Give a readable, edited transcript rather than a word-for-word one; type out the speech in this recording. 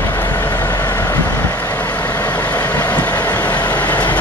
(no speech)